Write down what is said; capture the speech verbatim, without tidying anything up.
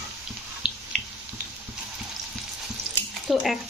তো এক।